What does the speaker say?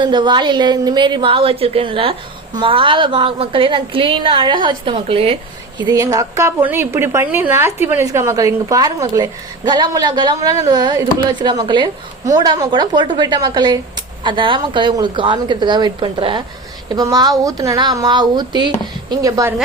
இந்த வாளியில் இந்தமாரி மாவு வச்சிருக்கேன்ல, மாவை மக்களே நான் க்ளீனாக அழகாக வச்சுட்டேன் மக்களே. இது எங்கள் அக்கா பொண்ணு இப்படி பண்ணி நாஸ்தி பண்ணி வச்சுருக்கா மக்களே. இங்கே பாருங்க மக்களே, கலமுலா கலமுலான்னு அந்த இதுக்குள்ளே வச்சிருக்கா மக்களே. மூடாம கூட போட்டு போயிட்டா மக்களே. அதான் மக்களே உங்களுக்கு காமிக்கிறதுக்காக வெயிட் பண்ணுறேன். இப்போ மாவு ஊற்றுனேன்னா மாவு ஊற்றி இங்கே பாருங்க.